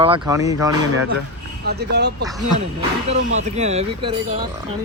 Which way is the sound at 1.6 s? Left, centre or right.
Right.